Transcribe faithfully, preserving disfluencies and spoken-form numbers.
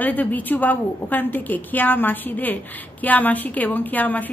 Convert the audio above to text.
তো বিচু বাবু ওখান থেকে খেয়া মাসিদের, খেয়া মাসিকে এবং খেয়া মাসি।